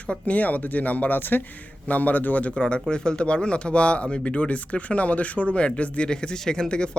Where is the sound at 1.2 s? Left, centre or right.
Left.